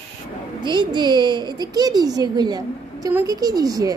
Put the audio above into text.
জি জি, এটা কে দিয়েছে এগুলো তোমাকে? কে দিয়েছে?